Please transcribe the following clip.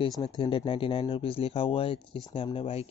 इसमें 399 रुपीज़ लिखा हुआ है जिसने हमने बाई।